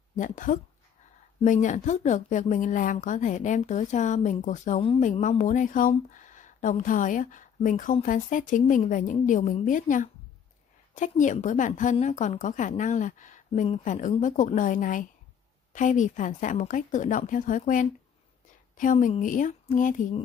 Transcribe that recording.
Nhận thức. Mình nhận thức được việc mình làm có thể đem tới cho mình cuộc sống mình mong muốn hay không. Đồng thời, mình không phán xét chính mình về những điều mình biết nha. Trách nhiệm với bản thân còn có khả năng là mình phản ứng với cuộc đời này, thay vì phản xạ một cách tự động theo thói quen. Theo mình nghĩ, nghe thì